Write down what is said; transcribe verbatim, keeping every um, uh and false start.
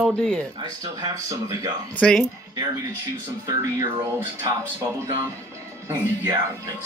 Did. I still have some of the gum. See? Dare me to chew some thirty-year-old Topps bubble gum? Yeah, I don't think so.